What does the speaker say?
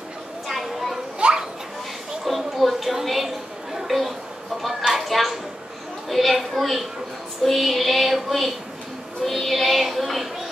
คุณปู่จึงได้ ดึงกับประกาศยักษ์ หุยเลหุยหุยเลหุย หุยเลหุย